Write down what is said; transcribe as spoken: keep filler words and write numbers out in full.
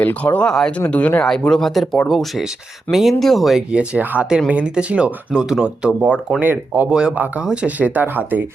ঘরোয়া আয়োজনে দুজনের আইবুড়ো ভাতের পর্বও শেষ, মেহেন্দিও হয়ে গিয়েছে। হাতের মেহেন্দিতে ছিল নতুনত্ব, বর কনের অবয়ব আঁকা হয়েছে সে তার হাতে।